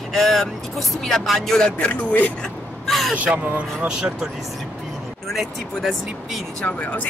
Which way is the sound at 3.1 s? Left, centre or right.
Right.